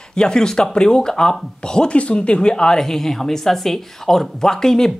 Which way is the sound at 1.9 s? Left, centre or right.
Left.